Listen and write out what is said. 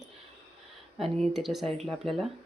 आणि त्याच्या साईडला आपल्याला.